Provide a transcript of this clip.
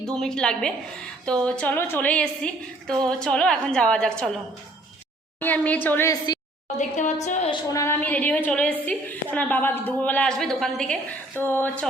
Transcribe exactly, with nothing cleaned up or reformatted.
দু মিনিট লাগবে। তো চলো, চলেই এসেছি। তো চলো এখন যাওয়া যাক, চলো। আমি আর মেয়ে চলে এসেছি, দেখতে পাচ্ছ সোনার আমি রেডি হয়ে চলে এসেছি। সোনার বাবা দুপুরবেলা আসবে দোকান থেকে। তো।